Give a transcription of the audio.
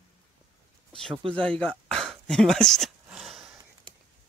食材がいました。